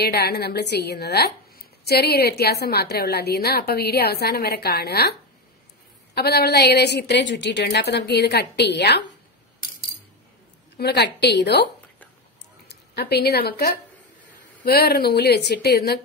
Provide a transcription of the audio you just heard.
ആണ് നമ്മൾ ചെയ്യുന്നത്. ചെറിയൊരു വ്യത്യാസം മാത്രമേ ഉള്ളൂ അതിൽ നിന്ന്. അപ്പൊ വീഡിയോ അവസാനം വരെ കാണുക. അപ്പൊ നമ്മൾ ഏകദേശം ഇത്രയും ചുറ്റിയിട്ടുണ്ട്. അപ്പൊ നമുക്ക് ഇത് കട്ട് ചെയ്യാം. നമ്മൾ കട്ട് ചെയ്തു. അപ്പൊ ഇനി നമുക്ക് വേറൊരു നൂല് വെച്ചിട്ട് ഇന്ന്